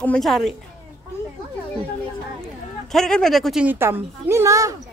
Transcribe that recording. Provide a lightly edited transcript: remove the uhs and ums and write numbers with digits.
Aku mencari. Cari kan pada kucing hitam. Ni nah.